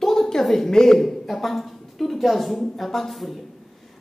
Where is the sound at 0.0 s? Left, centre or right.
Centre.